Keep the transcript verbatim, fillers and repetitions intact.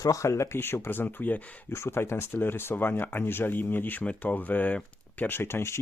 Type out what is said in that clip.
Trochę lepiej się prezentuje już tutaj ten styl rysowania, aniżeli mieliśmy to w pierwszej części.